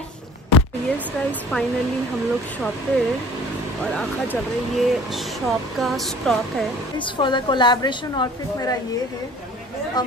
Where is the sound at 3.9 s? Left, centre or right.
Centre.